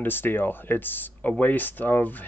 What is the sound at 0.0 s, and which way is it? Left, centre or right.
Speech, left.